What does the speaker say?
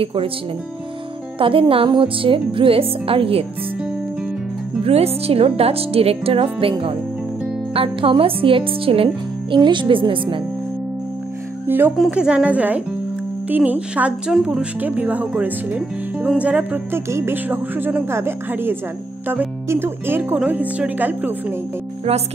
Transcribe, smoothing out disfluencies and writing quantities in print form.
করেছিলেন। তাদের নাম হচ্ছে ব্রুয়েস আর ইয়েটস। ব্রুয়েস ছিল Dutch director of Bengal, R Thomas Yeats ছিলেন ইংলিশ বিজনেসম্যান। লোকমুখে জানা যায় তিনি 7 জন পুরুষকে বিবাহ করেছিলেন এবং যারা প্রত্যেকেই বেশ রহস্যজনকভাবে হারিয়ে যান, তবে কিন্তু এর কোনো হিস্টোরিক্যাল প্রুফ নেই।